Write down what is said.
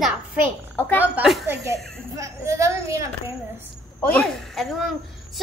Not famous, okay? I'm about to get. That doesn't mean I'm famous. Oh yes, everyone.